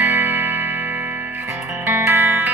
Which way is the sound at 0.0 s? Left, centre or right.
Right.